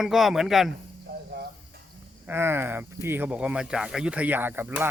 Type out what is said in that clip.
ก็เหมือนกัน ใช่ครับ พี่เขาบอกว่ามาจากอยุธยากับรา